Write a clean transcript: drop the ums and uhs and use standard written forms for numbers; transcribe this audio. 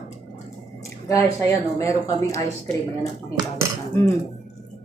Guys, ayan o, meron kaming ice cream. Ayan ang panghimagas namin.